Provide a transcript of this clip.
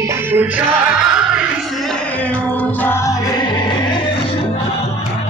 ऊंचाई से ऊंचा।